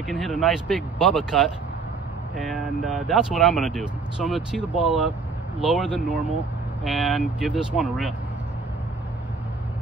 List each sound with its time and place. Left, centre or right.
0.0 s speech: centre